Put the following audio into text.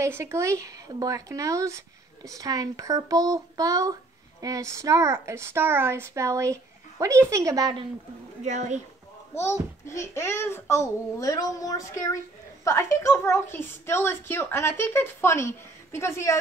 Basically, black nose, this time purple bow, and a star on his belly. What do you think about him, Joey? Well, he is a little more scary, but I think overall he still is cute, and I think it's funny because he has